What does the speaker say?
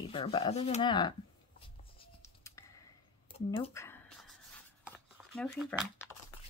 Fever, but other than that, nope. No fever.